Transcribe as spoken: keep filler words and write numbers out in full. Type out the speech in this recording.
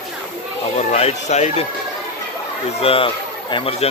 Our right side is a emergency.